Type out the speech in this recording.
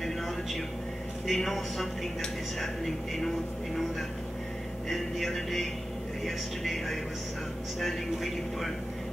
Acknowledge you. They know something that is happening. They know that. And the other day, yesterday, I was standing waiting for